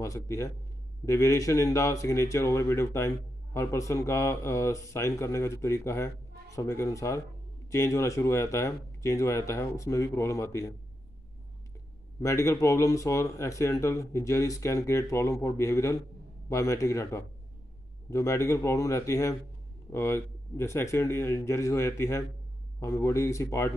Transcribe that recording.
आ सकती है। The variation in the signature over period of time, her person का sign करने का जो तरीका है समय के अनुसार चेंज होना शुरू हो जाता है, चेंज हो जाता है, उसमें भी प्रॉब्लम आती है। मेडिकल प्रॉब्लम्स और accidental injuries can create problem for behavioural biometric data. जो मेडिकल प्रॉब्लम रहती है, जैसे एक्सीडेंट इंजरीज हो जाती है हमें बॉडी के किसी पार्ट।